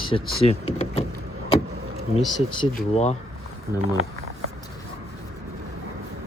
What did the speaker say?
Місяці два не мив.